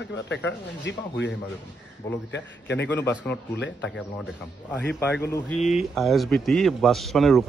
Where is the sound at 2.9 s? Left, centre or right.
Centre.